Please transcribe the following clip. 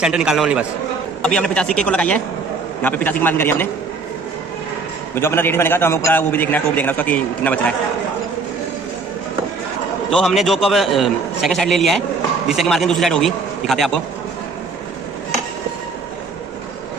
Centre निकालना only बस। अभी हमने 85 के को लगाई है, यहाँ पे 85 की मार्किंग करी हमने। तो जो अपना रेट बनेगा तो हमें पूरा वो भी देखना है, टॉप देखना है उसका कि कितना बच रहा है। तो हमने जो को अब सेकंड साइड ले लिया है, जिससे कि मार्किंग दूसरी साइड होगी, दिखाते हैं आपको।